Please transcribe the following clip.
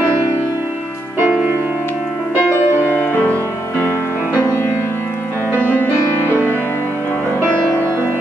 (no speech)